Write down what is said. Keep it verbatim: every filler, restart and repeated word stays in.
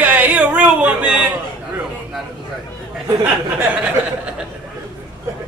Hey, he a real one, man. Real one. Not right.